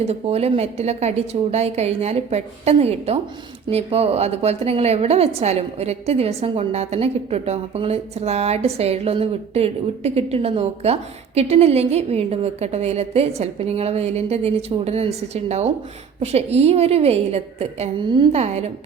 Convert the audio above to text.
ഇതുപോലെ മെറ്റലൊക്കെ അടി ചൂടായി കഴിഞ്ഞാൽ പെട്ടെന്ന് കിട്ടും. ഇനിയിപ്പോൾ അതുപോലെ തന്നെ നിങ്ങൾ എവിടെ വെച്ചാലും ഒരൊറ്റ ദിവസം കൊണ്ടാൽ തന്നെ കിട്ടും കേട്ടോ. അപ്പോൾ നിങ്ങൾ ചെറുതായിട്ട് സൈഡിലൊന്ന് വിട്ട് വിട്ട് കിട്ടുന്നുണ്ടോ നോക്കുക. കിട്ടണില്ലെങ്കിൽ വീണ്ടും വെക്കട്ടെ വെയിലത്ത്. ചിലപ്പോൾ നിങ്ങളെ വെയിലിന്റെ ഇതിന് ചൂടിനനുസരിച്ചുണ്ടാവും. പക്ഷേ ഈ ഒരു വെയിലത്ത് എന്തായാലും.